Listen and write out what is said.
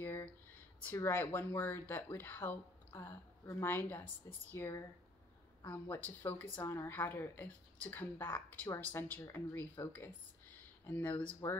Year to write one word that would help remind us this year what to focus on or how to come back to our center and refocus. And those words.